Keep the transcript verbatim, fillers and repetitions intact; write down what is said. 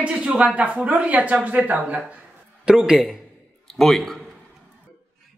Jugant a furor i a jocs de taula. Truque. Buic.